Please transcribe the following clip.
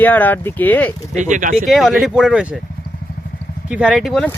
পেয়ারার দিকে দেখুন, পেকে অলরেডি পড়ে রয়েছে। কি ভ্যারাইটি বলেন?